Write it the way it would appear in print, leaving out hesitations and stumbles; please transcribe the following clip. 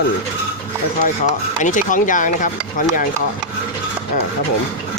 ค่อยๆเคาะ อันนี้ใช้ค้อนยางนะครับ ค้อนยางเคาะ ครับผม